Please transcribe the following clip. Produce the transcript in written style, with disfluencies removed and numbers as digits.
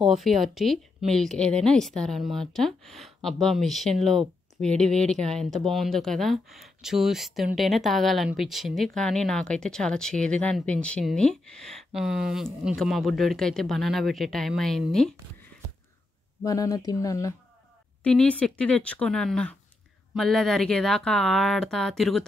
Coffee or tea, milk ఏదైనా ఇస్తారనమాట. అబ్బా, మిషన్లో వేడి వేడిగా ఎంత బాగుందో కదా, చూస్తుంటేనే తాగాలనిపించింది. కానీ నాకైతే చాలా చేదుగా అనిపించింది. ఇంకా మా బుడ్డోడికి అయితే బనానా పెట్టే టైం అయింది. బనానా తిన్నా, తిని శక్తి తెచ్చుకోనన్న, మళ్ళీ అది అరిగేదాకా ఆడతా తిరుగుతా.